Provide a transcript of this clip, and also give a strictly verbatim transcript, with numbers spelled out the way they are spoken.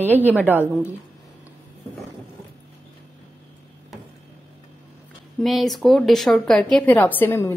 ये मैं डाल दूंगी। मैं इसको डिश आउट करके फिर आपसे मैं।